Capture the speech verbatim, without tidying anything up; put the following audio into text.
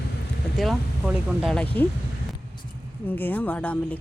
பற்றியெல்லாம் கோழி கொண்ட அழகி. இங்கேயும் வாடாமல்லி.